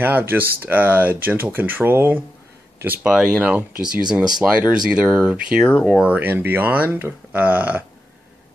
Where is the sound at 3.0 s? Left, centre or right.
Centre.